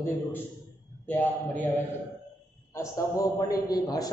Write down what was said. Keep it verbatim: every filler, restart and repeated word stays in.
વૃક્ષ ત્યાં મળી આવ્યા છે. આ સ્તંભો પરની જે ભાષા.